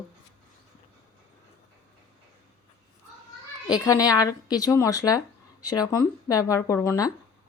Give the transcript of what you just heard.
এখানে আর কিছু মশলা সেরকম ব্যবহার করব না।